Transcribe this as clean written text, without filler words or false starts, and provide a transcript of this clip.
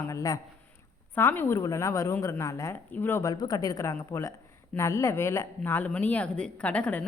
சாமி ஊர்வலம்லாம் வருங்கிறனால இவ்வளோ பல்பு கட்டியிருக்கிறாங்க போல். நல்ல வேலை, 4 மணி ஆகுது, கடகடன்னு.